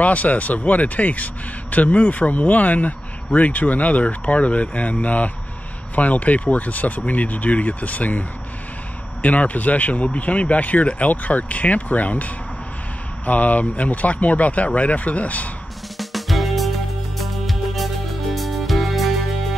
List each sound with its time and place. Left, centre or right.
0.0 s speech: left
16.0 s music: centre